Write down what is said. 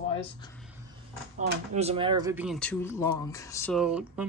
Wise. It was a matter of it being too long. So let